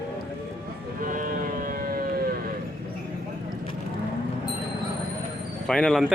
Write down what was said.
Final అంతా.